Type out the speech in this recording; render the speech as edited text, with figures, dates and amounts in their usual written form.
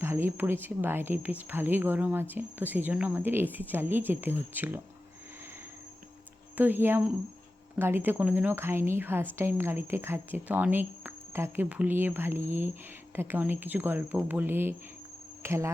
ভালোই পড়েছে, বাইরে বেশ ভালোই গরম আছে, তো সেই জন্য আমাদের এসি চালিয়ে যেতে হচ্ছিলো। তো হিয়াম গাড়িতে কোনোদিনও খায়নি, ফার্স্ট টাইম গাড়িতে খাচ্ছে। তো অনেক তাকে ভুলিয়ে ভালিয়ে তাকে অনেক কিছু গল্প বলে খেলা।